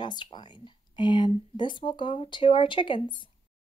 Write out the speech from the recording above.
Just fine. And this will go to our chickens.